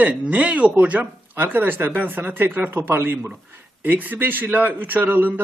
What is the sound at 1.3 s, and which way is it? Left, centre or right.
A man's voice, right.